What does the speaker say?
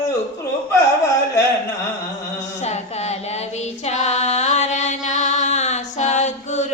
కృప వలన. సకల విచారణ సద్గురు.